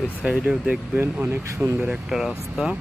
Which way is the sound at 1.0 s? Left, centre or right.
Right.